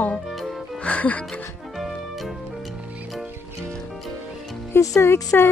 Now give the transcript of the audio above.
He's so excited.